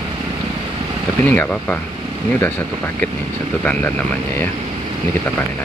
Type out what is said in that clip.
Tapi ini nggak apa-apa. Ini udah satu paket nih, satu tandan namanya ya. Ini kita panen.